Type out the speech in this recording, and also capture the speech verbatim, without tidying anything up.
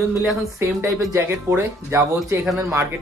মিলে এখন সেম টাইপের জ্যাকেট পরে যাবো হচ্ছে এখানের মার্কেট।